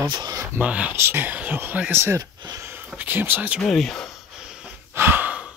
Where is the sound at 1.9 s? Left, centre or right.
Right.